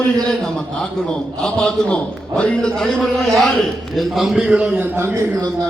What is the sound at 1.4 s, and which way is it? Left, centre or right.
A man's voice, centre.